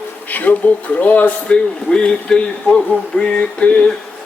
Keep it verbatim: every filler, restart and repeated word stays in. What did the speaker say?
щоб украсти, вбити й погубити.